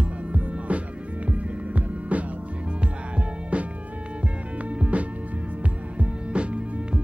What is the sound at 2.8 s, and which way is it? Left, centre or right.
Music, right.